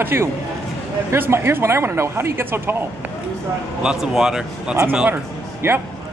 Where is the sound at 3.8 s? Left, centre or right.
Centre.